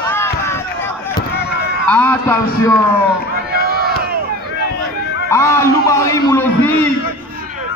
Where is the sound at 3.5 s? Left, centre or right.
Right.